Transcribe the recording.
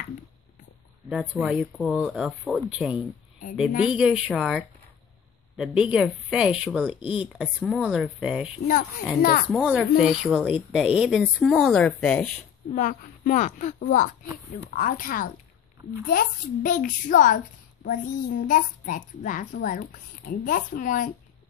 That's why you call a food chain. The bigger shark, the bigger fish will eat a smaller fish. No, and the smaller fish will eat the even smaller fish. Mom, Mom, look, I'll tell you. This big shark was eating this fish as well, and this one.